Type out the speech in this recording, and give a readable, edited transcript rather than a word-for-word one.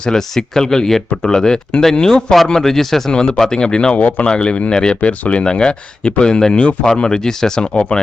சில சிக்கல்கள் ஏற்பட்டுள்ளது. இந்த new farmer registration வந்து பார்த்தீங்க அப்படின்னா ஓப்பன் ஆகலைன்னு நிறைய பேர் சொல்லியிருந்தாங்க. இப்போ இந்த new farmer registration open.